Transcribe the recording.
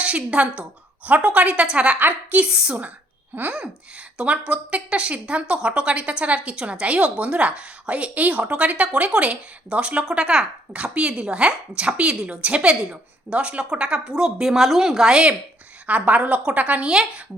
সিদ্ধান্ত হঠকারিতা ছাড়া আর কিচ্ছু না। তোমার প্রত্যেকটা সিদ্ধান্ত হঠকারিতা ছাড়া আর কিচ্ছু না। যাই হোক বন্ধুরা, এই হঠকারিতা করে করে 10 লক্ষ টাকা ঘাপিয়ে দিল, হ্যাঁ, ঝাঁপিয়ে দিল, ঝেপে দিল। 10 লক্ষ টাকা পুরো বেমালুম গায়েব। আর 12 লক্ষ টাকা নিয়ে।